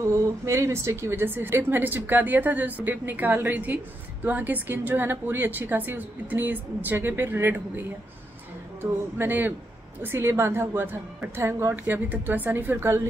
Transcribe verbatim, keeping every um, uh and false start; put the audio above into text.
तो मेरी मिस्टेक की वजह से टेप मैंने चिपका दिया था, जो टेप निकाल रही थी तो वहाँ की स्किन जो है ना पूरी अच्छी खासी इतनी जगह पे रेड हो गई है, तो मैंने उसीलिए बांधा हुआ था। बट thank God कि अभी तक तो ऐसा नहीं। फिर कल।